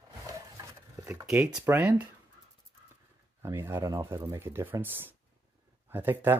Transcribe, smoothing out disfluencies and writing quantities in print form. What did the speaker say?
But the Gates brand, I mean, I don't know if that'll make a difference. I think that